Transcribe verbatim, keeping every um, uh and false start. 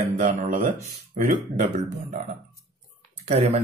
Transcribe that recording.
എന്താണുള്ളത്? ഒരു ഡബിൾ ബോണ്ടാണ്. കാര്യം.